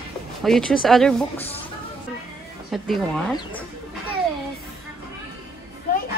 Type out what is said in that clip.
Oh, you choose other books. What do you want? This.